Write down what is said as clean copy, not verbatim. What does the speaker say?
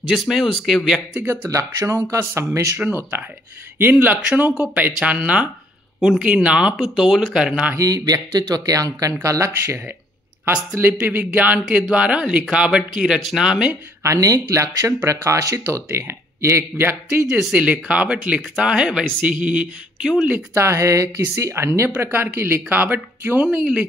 जिसमें उसके व्यक्तिगत लक्षणों का सम्मिश्रण होता है। इन लक्षणों को पहचानना, उनकी नाप तोल करना ही व्यक्तित्व के अंकन का लक्ष्य है। हस्तलिपि विज्ञान के द्वारा लिखावट की रचना में अनेक लक्षण प्रकाशित होते हैं। एक व्यक्ति जैसे लिखावट लिखता है वैसे ही क्यों लिखता है, किसी अन्य प्रकार की लिखावट क्यों नहीं।